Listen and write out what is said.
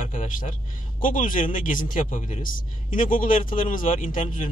Arkadaşlar. Google üzerinde gezinti yapabiliriz. Yine Google haritalarımız var. İnternet üzerinde.